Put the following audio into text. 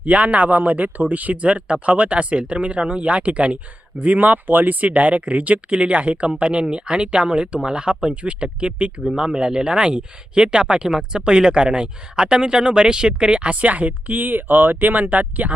या नावामध्ये थोडीशी जर तफावत असेल तर मित्रांनो, या ठिकाणी विमा policy direct reject केलेली आहे कंपन्यांनी आणि त्यामुळे तुम्हाला हा 25% पीक विमा मिळालेला नाही. हे त्या पाठीमागचं पहिलं कारण आहे. आता मित्रांनो, बरेच शेतकरी असे आहेत की ते म्हणतात की